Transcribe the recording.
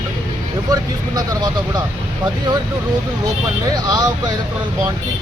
ఎవరు తీసుకున్న తర్వాత కూడా 15 రోజుల లోపలనే ఆ ఒక ఎలక్ట్రల్ బాండ్కి.